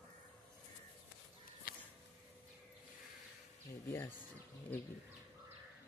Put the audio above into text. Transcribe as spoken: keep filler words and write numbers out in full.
Heavy আসছে, heavy.